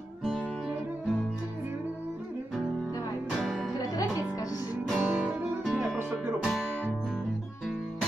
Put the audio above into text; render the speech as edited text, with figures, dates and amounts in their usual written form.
Давай. Когда петь скажешь? Не, я просто беру.